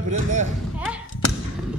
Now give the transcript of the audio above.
På den der? Ja.